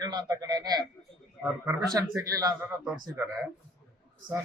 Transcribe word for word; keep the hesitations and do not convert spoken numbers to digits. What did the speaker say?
ಅಂತ ಕಡೆನೆ ಅವ್ರ ಪರ್ಮಿಷನ್ ಸಿಗ್ಲಿಲ್ಲ ಅಂದ್ರೂ ತೋರಿಸಿದ್ದಾರೆ. ಸೊ.